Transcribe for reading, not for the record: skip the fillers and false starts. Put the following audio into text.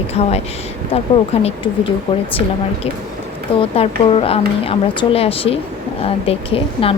খাওয়ায়। তারপর ওখানে একটু ভিডিও করেছিলাম আর কি। তো তারপর আমরা চলে আসি দেখে। নানু।